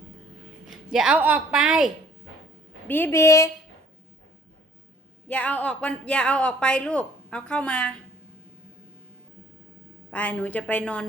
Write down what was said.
อย่าเอาออกไป บีบี อย่าเอาออกมันอย่าเอาออกไปลูก เอาเข้ามา ไปหนูจะไปนอน